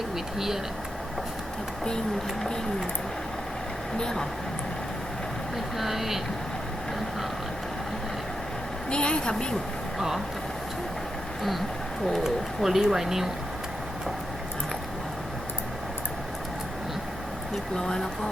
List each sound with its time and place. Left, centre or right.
0.3 s speech: centre
3.9 s speech: left
5.8 s speech: centre
8.9 s a woman's voice: left
12.2 s speech: centre
17.7 s speech: left